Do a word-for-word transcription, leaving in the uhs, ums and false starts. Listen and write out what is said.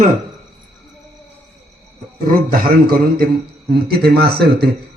रूप धारण करून ते तिथे मासे होते.